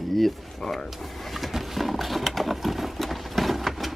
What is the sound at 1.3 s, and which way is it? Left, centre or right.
Horse, centre.